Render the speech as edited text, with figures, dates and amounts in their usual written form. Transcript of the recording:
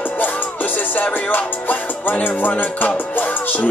You said Savvy Rock, running from the cop. Shoot.